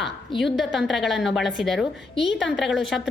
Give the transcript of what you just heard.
ಯುದ್ಧ ತಂತ್ರಗಳನ್ನು ಬಳಸಿದರು. ಈ ತಂತ್ರಗಳು ಶತ್ರು.